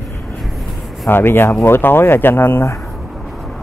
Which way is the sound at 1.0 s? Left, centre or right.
Left.